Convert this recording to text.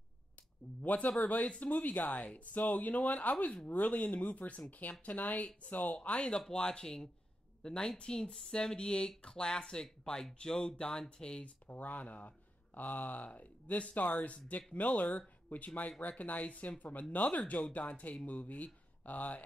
What's up, everybody? It's the Movie Guy. So, you know what? I was really in the mood for some camp tonight, so I ended up watching the 1978 classic by Joe Dante's Piranha. This stars Dick Miller, which you might recognize him from another Joe Dante movie,